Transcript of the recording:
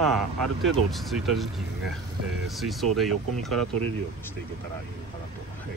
ある程度落ち着いた時期にね、水槽で横身から取れるようにしていけたらいいのかなと。